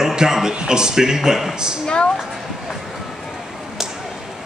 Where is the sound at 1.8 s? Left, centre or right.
Left.